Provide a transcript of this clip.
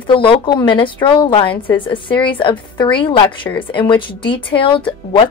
The local ministerial alliances a series of 3 lectures in which detailed what